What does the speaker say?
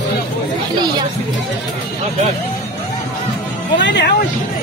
حليه. والله اللي عاوش.